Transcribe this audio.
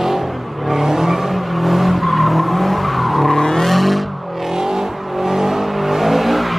(no speech)